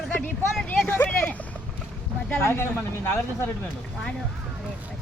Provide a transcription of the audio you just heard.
డిపోలో. కానీ మన మీ నాగార్జున సార్ ఎటు పోయిండు? వాడు.